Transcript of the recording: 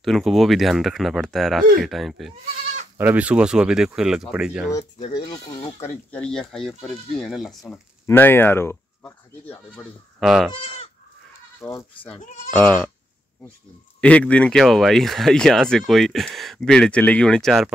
तो उनको वो भी ध्यान रखना पड़ता है रात के टाइम पे। और अभी सुबह सुबह भी देखो लग पड़ी जाना। नहीं यार वो हाँ हाँ, एक दिन क्या हुआ भाई, यहाँ से कोई भीड़ चलेगी उन्हें 4।